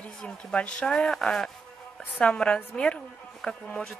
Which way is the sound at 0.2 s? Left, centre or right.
Centre.